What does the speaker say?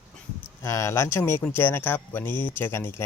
ร้านช่างเมย์กุญแจนะครับ วันนี้เจอกันอีกแล้ว